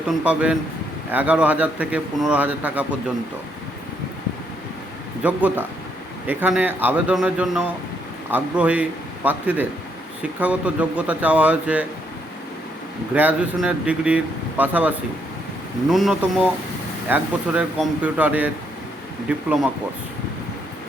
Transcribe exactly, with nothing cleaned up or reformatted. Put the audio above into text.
বেতন পাবেন এগারো হাজার থেকে পনেরো হাজার টাকা পর্যন্ত। যোগ্যতা: এখানে আবেদনের জন্য আগ্রহী প্রার্থীদের শিক্ষাগত যোগ্যতা চাওয়া হয়েছে গ্র্যাজুয়েশনের ডিগ্রির পাশাপাশি ন্যূনতম এক বছরের কম্পিউটারের ডিপ্লোমা কোর্স।